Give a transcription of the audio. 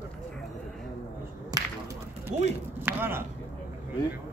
Ui, fa gana. Sí.